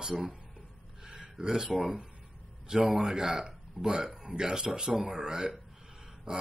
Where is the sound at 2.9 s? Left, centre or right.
Right.